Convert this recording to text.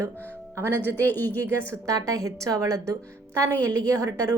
ಅವನ ಜೊತೆ ಈಗೀಗ ಸುತ್ತಾಟ ಹೆಚ್ಚು ಅವಳದ್ದು. ತಾನು ಎಲ್ಲಿಗೆ ಹೊರಟರೂ.